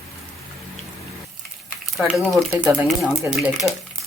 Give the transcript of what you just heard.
കടുക് പൊട്ടി തുടങ്ങി. നമുക്കിതിലേക്ക്